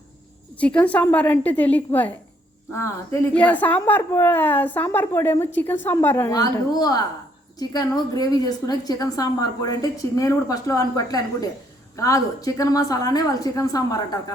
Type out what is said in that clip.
Chicken sambar అంటే తెలియకపోయే. తెలియక. సాంబార్ పొడి ఏమో చికెన్ సాంబార్ అని. వాళ్ళు చికెన్ గ్రేవీ చేసుకునే చికెన్ సాంబార్ పొడి అంటే నేను కూడా ఫస్ట్లో అనుకోట్లే అనుకుంటే కాదు, చికెన్ మసాలానే వాళ్ళు చికెన్ సాంబార్ అంటారు.